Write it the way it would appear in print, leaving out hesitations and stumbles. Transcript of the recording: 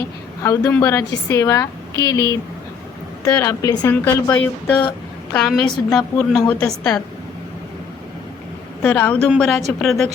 औदुंबराची सेवा केली तर आपले संकल्पयुक्त कामेसुद्धा पूर्ण होत असतात. तर औदुंबराचे प्रदक्षिणा.